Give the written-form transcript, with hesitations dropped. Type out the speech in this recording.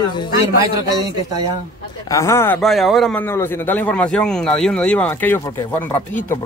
Sí, el maestro que dicen que está allá. Ajá, vaya, ahora Manolo, si nos da la información, a dónde iban aquellos, porque fueron rapidito.